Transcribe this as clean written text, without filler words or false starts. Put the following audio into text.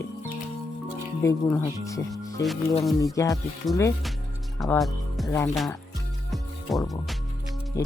বেগুন হচ্ছে, সেগুলো আমি নিজে হাতে তুলে আবার রান্না করব।